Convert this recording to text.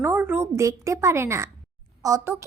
রূপ দেখতে পারে না। অত।